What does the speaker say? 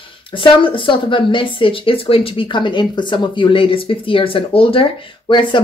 Some sort of a message is going to be coming in for some of you ladies 50 years and older, where some